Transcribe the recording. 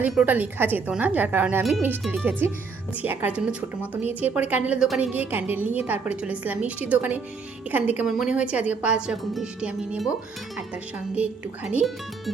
পুরোটা লেখা যেত না, যার কারণে আমি মিষ্টি লিখেছি। একার জন্য ছোটো মতো নিয়েছি। এরপরে ক্যান্ডেলের দোকানে গিয়ে ক্যান্ডেল নিয়ে তারপরে চলে এসেছিলাম মিষ্টির দোকানে। এখান থেকে আমার মনে হয়েছে আজকে 5 রকম মিষ্টি আমি নেব, আর তার সঙ্গে একটুখানি।